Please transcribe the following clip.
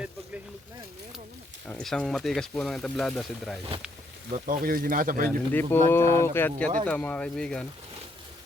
Ang isang matikas po ng entablada si Dry. Ba't Tokyo yung sinasabay niyo? Ayan, hindi po kiyat-kiyat ito, mga kaibigan.